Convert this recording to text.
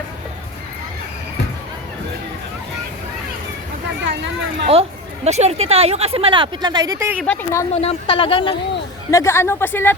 Maganda na normal. Oh, maswerte tayo kasi malapit lang tayo. Dito yung iba, tingnan mo na talagang nag-ano pa sila.